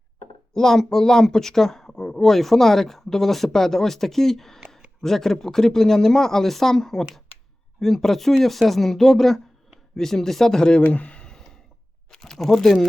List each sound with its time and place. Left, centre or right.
0.5 s speech: centre
10.8 s speech: left
12.1 s speech: centre